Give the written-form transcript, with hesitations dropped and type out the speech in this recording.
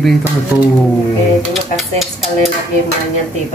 Okey, terima kasih sekali lagi menganti.